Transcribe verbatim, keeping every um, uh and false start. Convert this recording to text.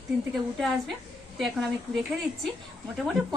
থেকে উঠে আসবে। তো এখন আমি একটু রেখে দিচ্ছি মোটামুটি।